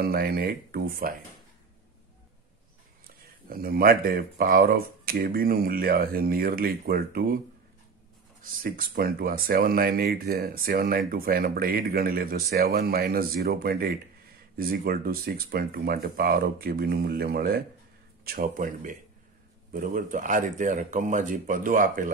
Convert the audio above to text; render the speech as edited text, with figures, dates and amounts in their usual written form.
9825. અને માટે power of કેબીનું મૂલ્ય આવે છે nearly equal to 6.2. આ 798 છે, 7925 આપણે એટ ગણી લઈએ તો 7 minus 0.8 is equal to 6.2. માટે પાવર ઓફ કેબીનું મૂલ્ય મળે 6.2, બરોબર? તો આ રીતે આ રકમમાં જે પદો આપેલા.